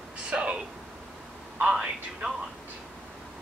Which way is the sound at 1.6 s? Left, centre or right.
Centre.